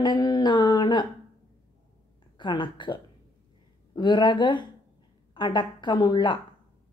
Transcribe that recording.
ണെന്നാണ് കണക്ക്. വിറക് അടക്കമുള്ള.